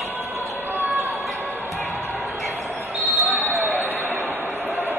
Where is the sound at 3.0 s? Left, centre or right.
Right.